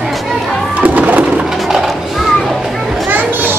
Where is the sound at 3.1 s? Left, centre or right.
Right.